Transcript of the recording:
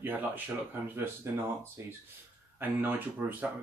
You had like Sherlock Holmes versus the Nazis and Nigel Bruce.